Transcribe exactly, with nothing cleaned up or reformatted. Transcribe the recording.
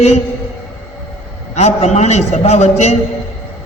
આ પ્રમાણે સભા વચ્ચે.